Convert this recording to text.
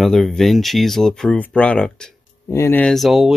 Another Vin Cheezel approved product. And as always,